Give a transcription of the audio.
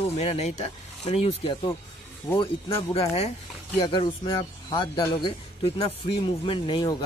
वो मेरा नहीं था, मैंने यूज़ किया, तो वो इतना बुरा है कि अगर उसमें आप हाथ डालोगे तो इतना फ्री मूवमेंट नहीं होगा।